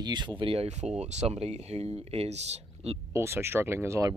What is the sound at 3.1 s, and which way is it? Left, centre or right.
Speech, right.